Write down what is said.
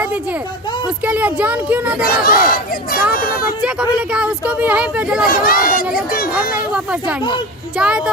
दीजिए, उसके लिए जान क्यों ना देना पड़े। साथ में बच्चे को भी लेके आए, उसको भी यहीं पे जला जला देंगे, लेकिन घर नहीं वापस जाएंगे। चाहे तो।